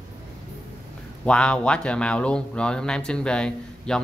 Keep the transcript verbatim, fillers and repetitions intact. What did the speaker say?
Wow, quá trời màu luôn. Rồi hôm nay em xin về dòng.